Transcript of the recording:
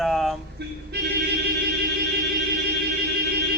Ram.